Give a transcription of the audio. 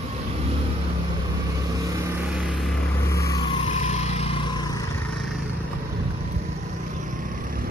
(no speech)